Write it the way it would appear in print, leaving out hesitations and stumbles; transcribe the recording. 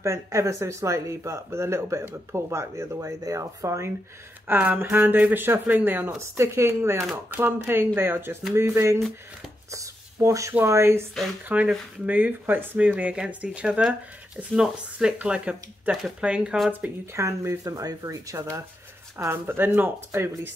Bent ever so slightly, but with a little bit of a pullback the other way, they are fine. Hand over shuffling, they are not sticking, they are not clumping, they are just moving. Swash wise, they kind of move quite smoothly against each other. It's not slick like a deck of playing cards, but you can move them over each other. But they're not overly